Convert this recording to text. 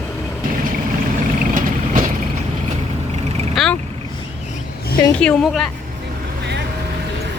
เอ้า ถึงคิวมุกละ